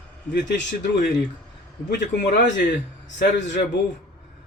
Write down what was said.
2002 рік. У будь-якому разі сервіс вже був.